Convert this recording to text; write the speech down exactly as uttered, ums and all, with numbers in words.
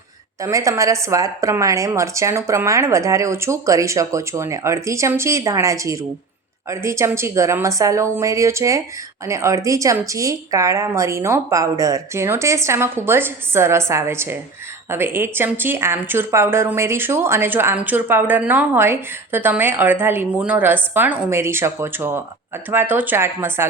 તમે તમારા સ્વાદ પ્રમાણે મરચાંનું પ્રમાણ વધારે ઓછું કરી શકો છો. અને અડધી ચમચી ધાણા જીરું, અડધી ચમચી ગરમ મસાલો ઉમેર્યો છે અને અડધી ચમચી કાળા મરીનો પાવડર, જેનો ટેસ્ટ આમાં ખૂબ જ સરસ આવે છે. હવે એક ચમચી આમચૂર પાવડર ઉમેરીશું અને જો આમચૂર પાવડર ન હોય તો તમે અડધા લીંબુનો રસ પણ ઉમેરી શકો છો અથવા તો ચાટ મસાલો.